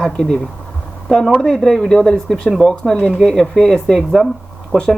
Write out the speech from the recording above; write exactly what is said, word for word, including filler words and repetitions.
ಹಾಕಿದ್ದೀವಿ. ತಾವು ನೋಡದೇ ಇದ್ದರೆ ವಿಡಿಯೋದ ಡಿಸ್ಕ್ರಿಪ್ಷನ್ ಬಾಕ್ಸ್ನಲ್ಲಿ ನಿಮಗೆ F A S A exam question.